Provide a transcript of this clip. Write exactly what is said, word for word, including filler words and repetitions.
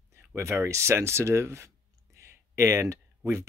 We're very sensitive, and we've